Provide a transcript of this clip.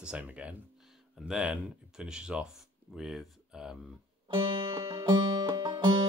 The same again. And then it finishes off with